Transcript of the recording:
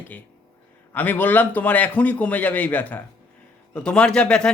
আমি বললাম তোমার এখনই কমে যাবে এই ব্যথা। তো তোমার যা ব্যথা।